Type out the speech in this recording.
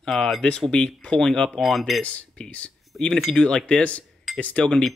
this will be pulling up on this piece. But even if you do it like this, it's still going to be